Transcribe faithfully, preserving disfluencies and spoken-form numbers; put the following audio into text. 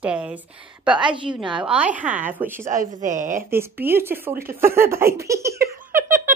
But as you know, I have, which is over there, this beautiful little fur baby.